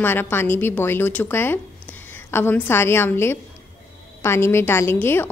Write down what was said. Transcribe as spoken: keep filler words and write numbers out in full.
हमारा पानी भी बॉईल हो चुका है। अब हम सारे आंवले पानी में डालेंगे।